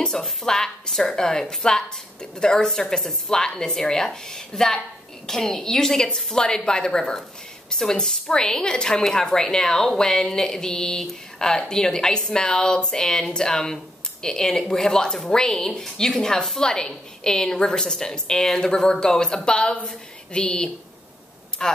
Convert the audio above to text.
So flat, the Earth's surface is flat in this area, that can usually gets flooded by the river. So in spring, the time we have right now, when the ice melts and we have lots of rain, you can have flooding in river systems, and the river goes above the